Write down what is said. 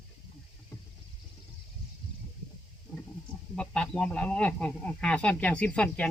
บ่ตักหัวมันละลงเลย 5 ซ้อนแกง 10 ซ้อนแกง